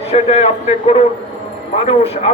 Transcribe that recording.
সেটাই আপনি করুন। মানুষ।